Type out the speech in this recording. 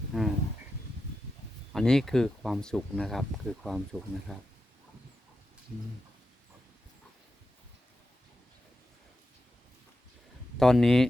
อันนี้คือความสุขนะครับ คือความสุขนะครับ ตอนนี้